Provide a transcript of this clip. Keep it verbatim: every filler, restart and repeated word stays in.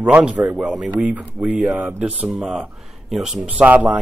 Runs very well. I mean, we we uh, did some uh, you know some sideline.